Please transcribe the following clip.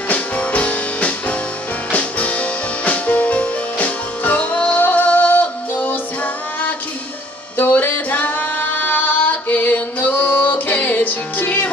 この先どれだけの景色。